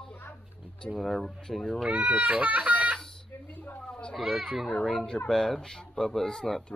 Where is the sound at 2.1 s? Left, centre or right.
Right.